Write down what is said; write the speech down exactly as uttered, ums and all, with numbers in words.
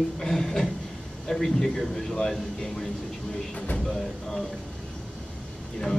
Every kicker visualizes game-winning situations, but um, you know,